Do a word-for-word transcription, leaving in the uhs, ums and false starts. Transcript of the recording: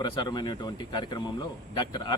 ప్రసారమైనటువంటి కార్యక్రమంలో doctor are.